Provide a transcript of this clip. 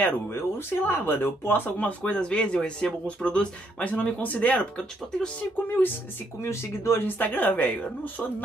Eu sei lá, mano, eu posto algumas coisas às vezes, eu recebo alguns produtos, mas eu não me considero, porque eu, tipo, eu tenho 5 mil seguidores no Instagram, velho. Eu não sou